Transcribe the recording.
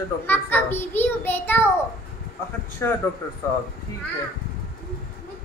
मैं आपका बीवी हूँ, बेटा हूँ। अच्छा डॉक्टर साहब, ठीक है।